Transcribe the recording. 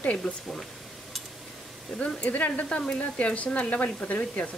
Table spoon. ഇത് രണ്ടും തമ്മിൽ അത്യാവശ്യം നല്ല വലിപ്പത്തിൽ വ്യത്യാസം.